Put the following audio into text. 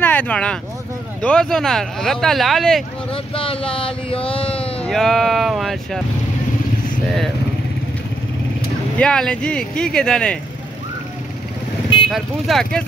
है दवाना? 200 ना। रत्ता लाल है? रत्ता लाल ही। या माशा। क्या हाल है जी? की के धने खरबूजा किस?